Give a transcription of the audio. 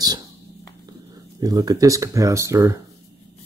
We look at this capacitor.